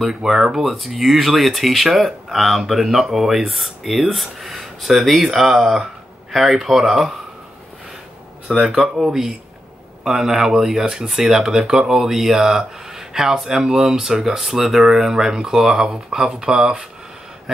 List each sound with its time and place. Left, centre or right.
0.0 s speech: centre
8.5 s speech: centre
8.8 s speech: centre